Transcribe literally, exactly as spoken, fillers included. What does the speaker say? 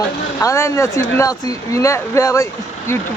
അങ്ങനെ നസീബ് നാസി പിന്നെ വേറെ യൂട്യൂബ്.